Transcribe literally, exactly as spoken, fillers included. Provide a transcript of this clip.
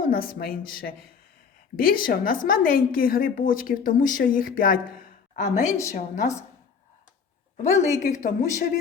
У нас менше. Більше у нас маленьких грибочків, тому що їх п'ять, а менше у нас великих, тому що